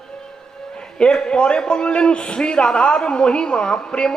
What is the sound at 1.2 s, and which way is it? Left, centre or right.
A man's voice, left.